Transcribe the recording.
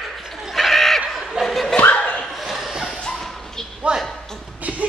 What?